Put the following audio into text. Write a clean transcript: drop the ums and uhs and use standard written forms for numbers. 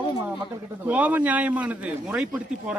மக்கள் கிட்ட கோபம் நியாயமானது, முறைப்படுத்தி போற.